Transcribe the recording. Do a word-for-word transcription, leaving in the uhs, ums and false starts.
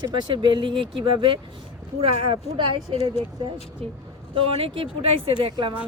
আশেপাশের বিল্ডিংয়ে কিভাবে পুরা পুরায় সেটা দেখতে আসছি। তো অনেকেই পুরাইছে দেখলাম।